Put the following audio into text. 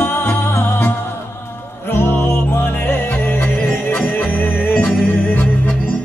Romale.